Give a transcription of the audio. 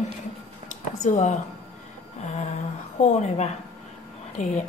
Dừa khô này vào thì.